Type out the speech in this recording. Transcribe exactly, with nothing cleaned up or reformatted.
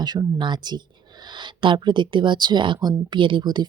আসুন নাচি। তারপরে দেখতে পাচ্ছ এখন পিয়ালি বৌদি।